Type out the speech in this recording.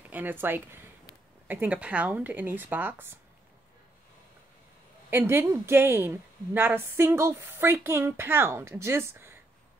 And it's like, I think a pound in each box. And didn't gain not a single freaking pound. Just